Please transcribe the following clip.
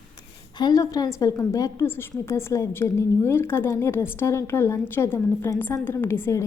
Hello friends, welcome back to Sushmita's life journey. New year కదా అని రెస్టారెంట్లో lunch చేద్దామని ఫ్రెండ్స్ అందరం డిసైడ్.